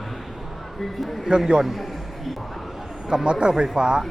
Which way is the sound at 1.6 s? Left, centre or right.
Centre.